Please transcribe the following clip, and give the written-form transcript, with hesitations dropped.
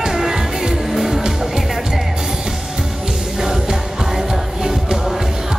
Around you. Okay, now dance. You know that I love you, boy.